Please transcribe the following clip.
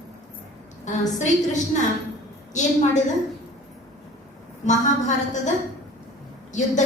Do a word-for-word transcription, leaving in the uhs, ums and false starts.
ಆ, ಶ್ರೀಕೃಷ್ಣ ಏನ್ ಮಾಡಿದ? ಮಹಾಭಾರತದ ಯುದ್ಧ.